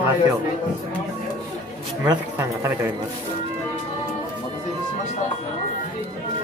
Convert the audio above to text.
ますよ。紫さんが食べております。お待たせいたしました。